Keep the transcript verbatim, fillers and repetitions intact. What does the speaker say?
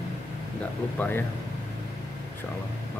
Nggak lupa ya, insyaallah.